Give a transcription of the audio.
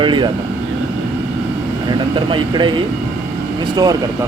तळली जाता आणि नंतर मग इकडेही मी स्टोअर करता.